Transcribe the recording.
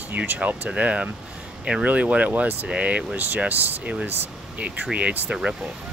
Huge help to them. And really what it was today, it creates the ripple.